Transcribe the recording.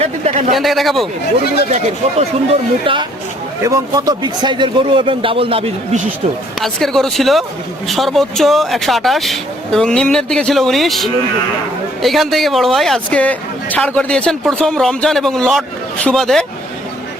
দেখেন। এখান থেকে দেখাবো। গরুগুলো দেখেন কত সুন্দর মোটা এবং কত বিগ সাইজের গরু এবং ডাবল নাভি বিশিষ্ট। আজকের গরু ছিল সর্বোচ্চ 128 এবং নিম্নের দিকে ছিল 19। এখান থেকে বড় ভাই আজকে ছাড় করে দিয়েছেন প্রথম রমজান এবং লট সুবাদে।